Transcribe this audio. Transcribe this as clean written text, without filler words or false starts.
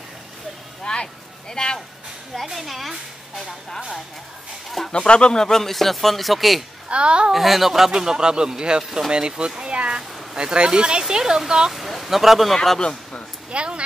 Rồi, để đâu? Để đây nè. Đây đâu có rồi nè. No problem, no problem. It's not fun. It's okay. Oh. No problem, no problem. We have so many food. Đây à. I try this. Đây xíu được không cô? No problem, no problem. Dạ con.